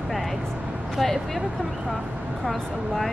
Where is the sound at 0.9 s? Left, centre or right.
Centre.